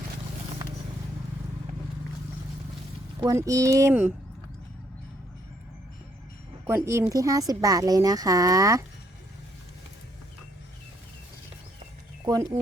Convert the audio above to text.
กวนอิม กวนอิมที่ 50 บาทเลยนะคะ กวนอู